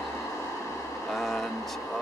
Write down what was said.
And